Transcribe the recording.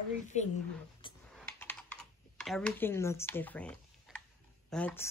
Everything looks different. That's